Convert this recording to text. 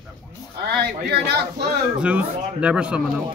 All right, we are now closed. Zeus, never summon him.